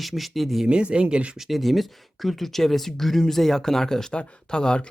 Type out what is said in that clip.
Gelişmiş dediğimiz, en gelişmiş dediğimiz kültür çevresi günümüze yakın arkadaşlar. Tagar.